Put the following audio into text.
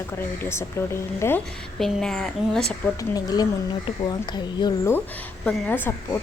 കുറേ videos upload ചെയ്യുന്നുണ്ട്. പിന്നെ നിങ്ങളെ സപ്പോർട്ട് ഉണ്ടെങ്കിലേ മുന്നോട്ട് പോകാൻ കഴിയുള്ളൂ. അപ്പോൾ നിങ്ങളെ സപ്പോർട്ട്.